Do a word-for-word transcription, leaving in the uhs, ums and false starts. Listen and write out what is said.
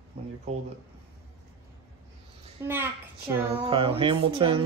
When you pulled it. Mac Jones. So Kyle Hamilton.